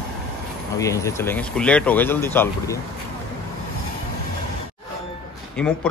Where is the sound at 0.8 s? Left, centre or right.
Centre.